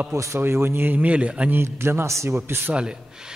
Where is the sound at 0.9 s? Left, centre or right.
Right.